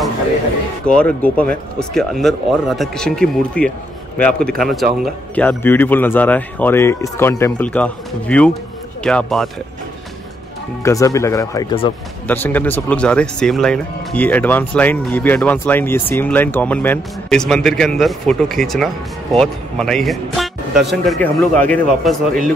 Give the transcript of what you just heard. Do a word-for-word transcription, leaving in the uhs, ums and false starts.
हरे हरे। और गोपम है उसके अंदर और राधा कृष्ण की मूर्ति है, मैं आपको दिखाना चाहूँगा। क्या ब्यूटीफुल नज़ारा है और ये इस्कॉन टेम्पल का व्यू, क्या बात है, गजब ही लग रहा है भाई, गजब। दर्शन करने सब लोग जा रहे हैं, सेम लाइन है, ये एडवांस लाइन, ये भी एडवांस लाइन, ये same line common man. इस मंदिर के अंदर फोटो खींचना बहुत मनाही है। दर्शन करके हम लोग आगे थे वापस और इन।